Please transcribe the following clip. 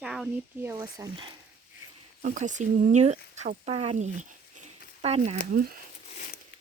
ก้าวนิดเดียวว่าสัน มันค่อยสิเยอะเข้าป่านี่ ป่าหนาม